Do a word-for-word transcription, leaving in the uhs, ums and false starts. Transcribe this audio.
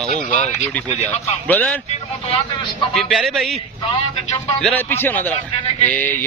ओ वाह, ब्यूटीफुल यार। ब्रदर, प्यारे भाई, इधर पीछे होना जरा। ये।